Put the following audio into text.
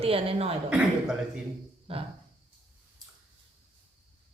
ตี้ยน้อยๆดอก อยู่กาฬสินธุ์ ค่ะ